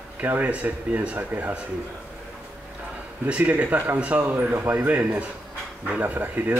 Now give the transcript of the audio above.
que a veces piensa que es así. Decirle que estás cansado de los vaivenes, de la fragilidad.